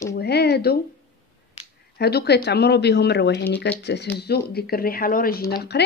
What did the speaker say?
وهادو كيتعمروا بهم الروايح، يعني كتهزوا ديك الريحة l'original.